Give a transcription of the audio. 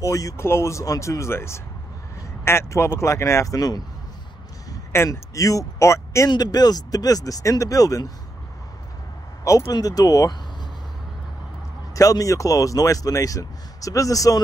Or you close on Tuesdays at 12 o'clock in the afternoon. And you are in the business, in the building, open the door, tell me you're closed, no explanation. So business owners.